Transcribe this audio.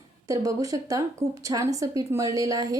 तर बघू शकता, खूप छान असं पीठ मळलेलं आहे.